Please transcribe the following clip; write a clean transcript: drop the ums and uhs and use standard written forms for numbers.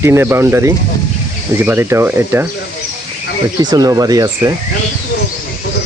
টিনের বাউন্ডারি, এই যে বাড়িটাও এটা, ওই পিছনেও বাড়ি আছে।